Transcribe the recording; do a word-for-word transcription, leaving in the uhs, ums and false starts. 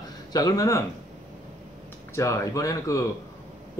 자, 그러면은 자, 이번에는 그.